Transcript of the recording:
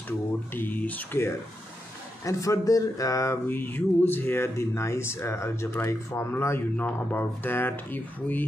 To t square. And further we use here the nice algebraic formula, you know about that. If we